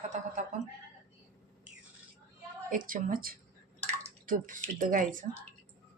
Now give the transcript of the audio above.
टाकत आहोत आपण 1 चम्मच तूप शुद्ध गाईचं.